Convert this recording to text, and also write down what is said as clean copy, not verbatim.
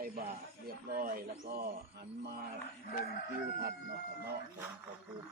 บาตรเรียบร้อย แล้วก็หันมาเบิ่งทิวทัศน์เนาะครับเนาะ ของพ่อปู่